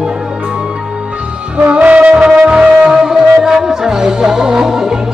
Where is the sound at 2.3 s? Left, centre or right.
Right.